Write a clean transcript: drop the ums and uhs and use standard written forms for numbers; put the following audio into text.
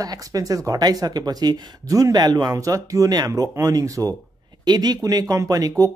Expenses घटाइसकेपछि जुन value आउँछ त्यो नै हाम्रो अर्निङ्स हो। यदि कुनै कम्पनीको